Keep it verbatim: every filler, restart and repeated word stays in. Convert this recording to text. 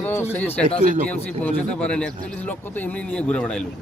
সেই স্ট্যাটাসে টিএমসি পৌঁছতে পারেনি। একচল্লিশ লক্ষ তো এমনি নিয়ে ঘুরে বেড়ায় লোক।